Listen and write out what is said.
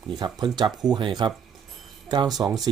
นี่ครับเพิ่นจับคู่ให้ครับ 924